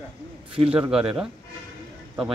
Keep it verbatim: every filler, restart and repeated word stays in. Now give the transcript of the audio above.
Filter गरेर। तपाईँ।